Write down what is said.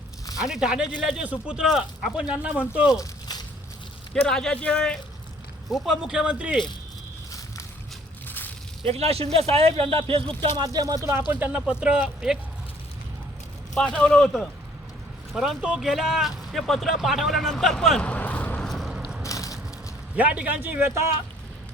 आणि ठाणे जिल्ह्याचे सुपुत्र आपण ज्यांना म्हणतो ते राज्याचे उपमुख्यमंत्री एकनाथ शिंदे साहेब यांना फेसबुकच्या माध्यमातून आपण त्यांना पत्र एक पाठवलं होतं. परंतु गेल्या ते पत्र पाठवल्यानंतर पण या ठिकाणची व्यथा.